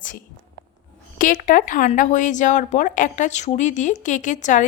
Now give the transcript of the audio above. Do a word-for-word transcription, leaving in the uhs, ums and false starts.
কেকটা ঠান্ডা হয়ে যাওয়ার পর একটা ছুরি দিয়ে কেকের চারি।